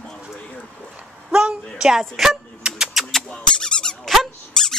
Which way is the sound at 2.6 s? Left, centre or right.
Centre.